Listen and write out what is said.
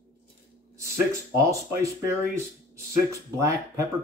6 allspice berries, 6 black pepper.